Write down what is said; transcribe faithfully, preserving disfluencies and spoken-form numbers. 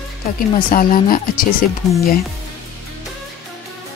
ताकि मसाला ना अच्छे से भून जाए।